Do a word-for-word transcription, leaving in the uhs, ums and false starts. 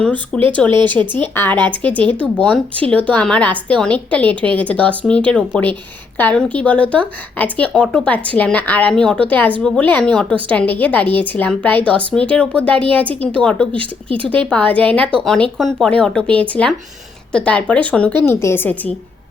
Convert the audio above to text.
স্কুলে চলে এসেছি। আর আজকে যেহেতু বন্ধ ছিল তো আমার আসতে অনেকটা লেট হয়ে গেছে, দশ মিনিটের ওপরে। কারণ কি বলো তো, আজকে অটো পাচ্ছিলাম না, আর আমি অটোতে আসবো বলে আমি অটো স্ট্যান্ডে গিয়ে দাঁড়িয়েছিলাম। প্রায় দশ মিনিটের ওপর দাঁড়িয়ে আছি, কিন্তু অটো কিছুতেই পাওয়া যায় না। তো অনেকক্ষণ পরে অটো পেয়েছিলাম, তো তারপরে সোনুকে নিতে এসেছি।